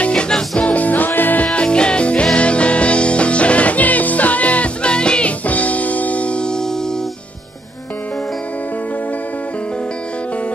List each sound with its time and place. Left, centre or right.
0.0 s music: centre
0.6 s music: left
1.5 s music: left
5.5 s music: left